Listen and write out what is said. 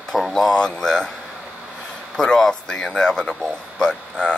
Put off the inevitable, but